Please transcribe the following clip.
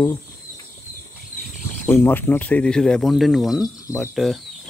We must not say this is abundant one, but.